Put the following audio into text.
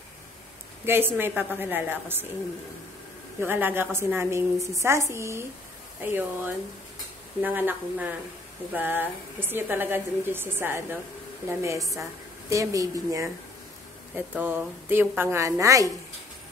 Guys, may papakilala ako sa inyo. Yung alaga kasi namin si Sassy, ayun, nanganak na. Diba? Gusto niya talaga dyan siya sa ano, lamesa. Ito yung baby niya. Ito yung panganay.